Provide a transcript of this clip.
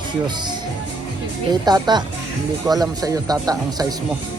Shoes. Kay Tata, hindi ko alam sa iyo, Tata, ang size mo.